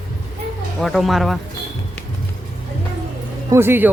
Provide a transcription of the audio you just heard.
Auto મારવા. પૂછી જો.